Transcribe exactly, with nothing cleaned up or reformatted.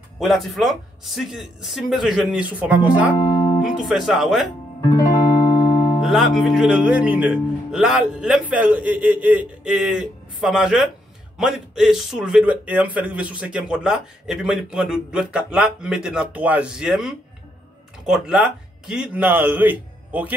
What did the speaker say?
Relatif lan, si, si m bezwen jwenn ni sou fòm akò sa, m tou fè sa, wè. La, m vin jwenn re minè. La, lè m fè e, e, e, e, fa majè, m annik e soulve dwèt en, m fè l rive sou senkyèm kòd la, epi m annik pran dwèt kat la, m mete nan twazyèm kòd la ki nan re. Ok?